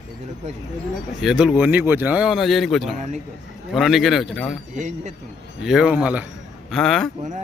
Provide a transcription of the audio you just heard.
ఎద్దులు కొన్నీకి వచ్చినావా, ఏమన్నా చేయనీకి వచ్చినావా? కొననీకేనే వచ్చినావా? ఏం చేస్తాం? ఏమో మళ్ళా. ఆ?